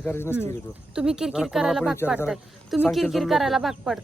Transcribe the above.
करायची नसती रे तू. तुम्ही किरकिर करायला जरा कोणाला पण विचार, भाग पाडताय. तुम्ही किरकिर सांगतील लोकं. करायला भाग पाडताय.